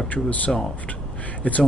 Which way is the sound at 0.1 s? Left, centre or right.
Left.